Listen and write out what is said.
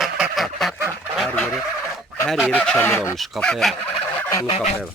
Bak, her yeri çamur olmuş. Kafaya bak. Şunun kafaya bak.